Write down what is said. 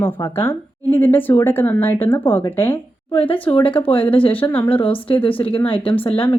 ഓഫാക്കാം. ഇനി ഇതിന്റെ ചൂടൊക്കെ നന്നായിട്ടൊന്ന് പോകട്ടെ. ഇപ്പോൾ ഇത് ചൂടൊക്കെ പോയതിന് ശേഷം നമ്മൾ റോസ്റ്റ് ചെയ്ത് വെച്ചിരിക്കുന്ന ഐറ്റംസ് എല്ലാം.